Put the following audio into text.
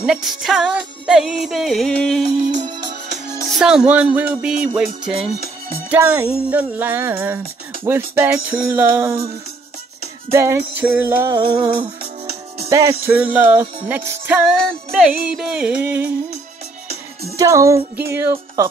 Next time, baby, someone will be waiting down the line with better love, better love, better love. Next time, baby, don't give up.